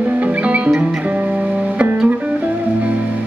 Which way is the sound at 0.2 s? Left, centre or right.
Right.